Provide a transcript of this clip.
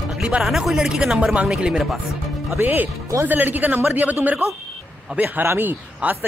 अगली बार आना कोई लड़की का नंबर मांगने के लिए मेरे पास। अबे कौन सा लड़की का नंबर दिया तू मेरे को? अबे हरामी, आज तक।